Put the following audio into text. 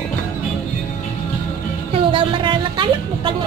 Yang gambar anak-anak bukan.